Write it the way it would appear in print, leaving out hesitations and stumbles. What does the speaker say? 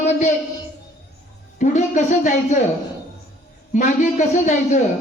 मध्ये पुढे कसं जायचं, मागे कसं जायचं?